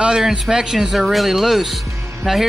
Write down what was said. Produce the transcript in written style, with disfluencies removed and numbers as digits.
Other inspections, they're really loose. Now